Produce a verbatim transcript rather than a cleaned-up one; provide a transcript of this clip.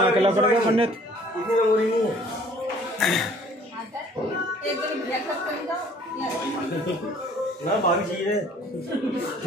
अकेला पड़ गया पंडित। इतनी मेमोरी नहीं है। एक दिन भैया ना भाभी चाहिए।